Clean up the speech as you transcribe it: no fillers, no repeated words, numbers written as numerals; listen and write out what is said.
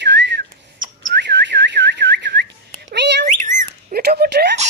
مياؤ مٺو پٽ.